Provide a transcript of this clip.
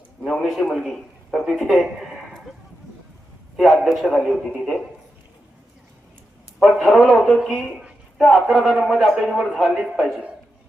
मेवणीची मुलगी, तर तिथे ती अध्यक्ष झाली होती तिथे. पण ठरवलं होतं की त्या 11 जणांमध्ये आपली निवड झालीच पाहिजे.